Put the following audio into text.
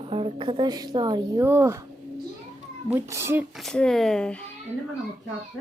Arkadaşlar yuh. Bu çıktı. Elim anamı kağıt.